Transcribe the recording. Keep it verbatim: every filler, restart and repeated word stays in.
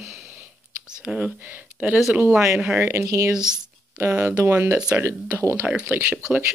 So that is Lionheart, and he's uh, the one that started the whole entire flagship collection.